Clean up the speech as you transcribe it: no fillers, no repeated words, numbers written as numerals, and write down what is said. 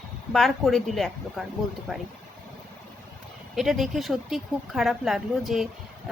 বার করে দিল এক প্রকার বলতে পারি। এটা দেখে সত্যি খুব খারাপ লাগলো যে।